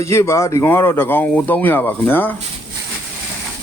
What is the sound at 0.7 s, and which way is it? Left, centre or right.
Speech, left.